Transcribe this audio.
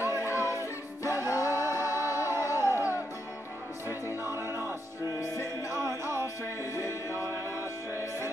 Feather. Sitting on an ostrich. Sitting on an ostrich. Sitting on an ostrich.